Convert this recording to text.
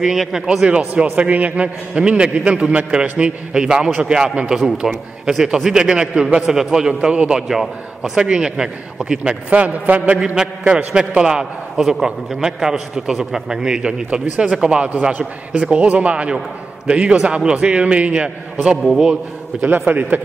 Szegényeknek, azért adja a szegényeknek, mert mindenkit nem tud megkeresni egy vámos, aki átment az úton. Ezért az idegenektől beszedett vagyont odaadja a szegényeknek, akit meg megkeres, megtalál, azok, akik megkárosított, azoknak meg négy annyit ad vissza. Ezek a változások, ezek a hozományok, de igazából az élménye az abból volt, hogyha lefelé